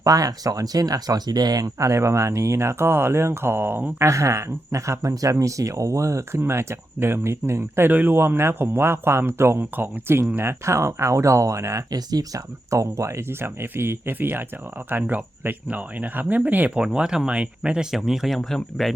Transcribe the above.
ป้ายอักษรเช่นอักษรสีแดงอะไรประมาณนี้นะก็เรื่องของอาหารนะครับมันจะมีสี over ขึ้นมาจากเดิมนิดนึง แต่โดยรวมนะผมว่าความตรงของจริงนะ ถ้าเอา outdoor นะ S23 ตรงกว่า S23 FE FE อาจจะเอาการ drop เล็กน้อยนะครับนั่นเป็นเหตุผลว่าทำไมแม้แต่ Xiaomi เขายังเพิ่ม